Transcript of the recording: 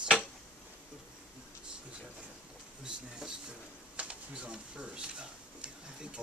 Who's next? Who's on first? Yeah, I think.